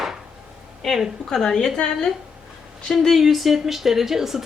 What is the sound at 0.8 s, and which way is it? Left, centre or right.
Speech, centre.